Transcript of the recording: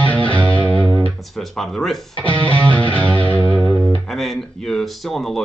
That's the first part of the riff. And then you're still on the low